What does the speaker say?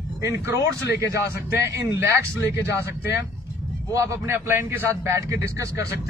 इन करोड़ लेके जा सकते हैं, इन लैक्स लेके जा सकते हैं। वो आप अपने अपलाइन के साथ बैठ के डिस्कस कर सकते हैं।